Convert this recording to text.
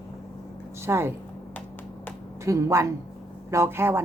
ใช่ ถึงวัน รอแค่วัน